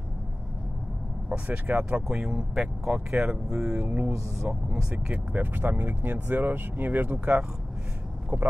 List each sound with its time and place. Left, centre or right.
1.3 s speech: right
2.1 s speech: centre
3.8 s speech: right
4.5 s speech: right
5.1 s speech: right